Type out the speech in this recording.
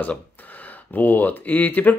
Вот. И теперь